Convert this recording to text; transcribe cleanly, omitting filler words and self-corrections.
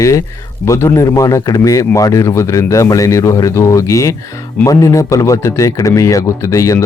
ಬದು ನಿರ್ಮಾಣ ಕಡಿಮೆ ಮಾಡಿರುವುದರಿಂದ ಮಳೆ ನೀರು ಹರಿದು ಹೋಗಿ ಮಣ್ಣಿನ ಫಲವತ್ತತೆ ಕಡಿಮೆಯಾಗುತ್ತದೆ ಎಂದರು.